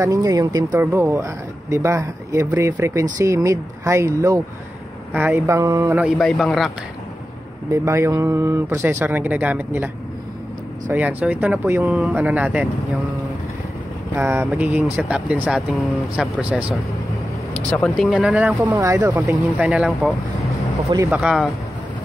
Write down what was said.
Ninyo yung Team Turbo, 'di ba? Every frequency, mid, high, low, ibang ano, iba-ibang rack. Iba yung processor na ginagamit nila. So yan. So ito na po yung ano natin, yung magiging setup din sa ating sub processor. So konting ano na lang po, mga idol, konting hintay na lang po. Hopefully baka